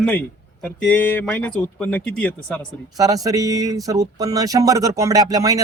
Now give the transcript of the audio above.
नाही तर ते महिन्याचं उत्पन्न किती येतं सरासरी? सरासरी सर उत्पन्न 100 जर कोंबड्या आपल्या महिन्यात.